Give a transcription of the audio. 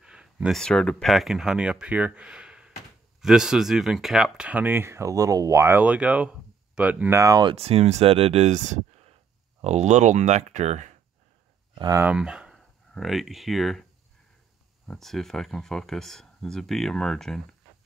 And they started packing honey up here. This was even capped honey a little while ago, but now it seems that it is a little nectar right here. Let's see if I can focus. Is a bee emerging?